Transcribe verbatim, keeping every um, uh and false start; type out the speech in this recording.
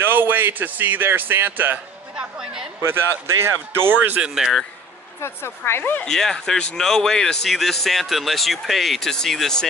No way to see their Santa. Without going in? Without, they have doors in there. So it's so private? Yeah, there's no way to see this Santa unless you pay to see this Santa.